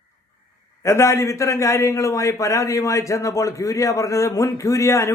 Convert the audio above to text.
എന്തായാലും ഇത്തരം കാര്യങ്ങളുമായി പരാതിയുമായി ചെന്നപ്പോൾ ക്യൂരിയ പറഞ്ഞത് മുൻ ക്യൂരിയ.